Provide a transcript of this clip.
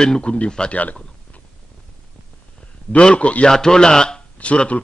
Be nukundiŋ Fatiha le kono. Doolu ko i ye a toolaa Suratul